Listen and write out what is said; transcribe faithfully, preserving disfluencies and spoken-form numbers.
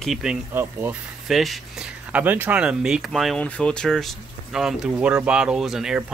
Keeping up with fish. I've been trying to make my own filters um, through water bottles and air pumps.